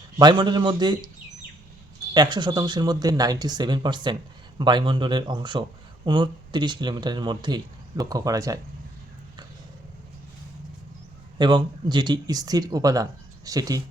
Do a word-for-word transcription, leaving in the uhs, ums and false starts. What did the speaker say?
বায়ুমণ্ডলের মধ্যে একশো শতাংশের মধ্যে ninety seven percent বায়ুমণ্ডলের অংশ উনত্রিশ কিলোমিটারের মধ্যেই লক্ষ্য করা যায় এবং যেটি স্থির উপাদান সেটি।